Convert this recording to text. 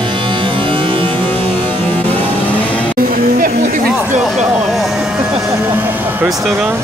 Can't believe he's still going. Who's still going?